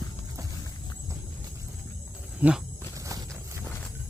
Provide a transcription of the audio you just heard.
No.